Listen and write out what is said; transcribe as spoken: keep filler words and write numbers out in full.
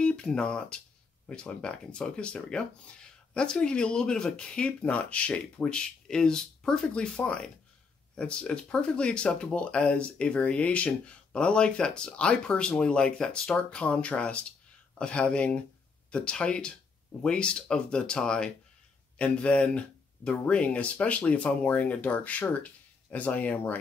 Knot. Wait till I'm back in focus. There we go. That's gonna give you a little bit of a cape knot shape, which is perfectly fine. It's, it's perfectly acceptable as a variation, but I like that. I personally like that stark contrast of having the tight waist of the tie and then the ring, especially if I'm wearing a dark shirt, as I am right.